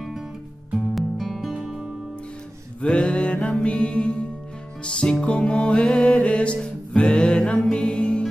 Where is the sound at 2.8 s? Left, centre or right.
Centre.